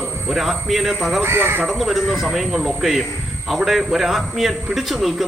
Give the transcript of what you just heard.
ഒരാത്മീയനെ തകർക്കുവാൻ കടന്നു വരുന്ന സമയങ്ങളിലൊക്കെയും അവിടെ ഒരാത്മീയൻ പിടിച്ചു നിൽക്കുന്ന.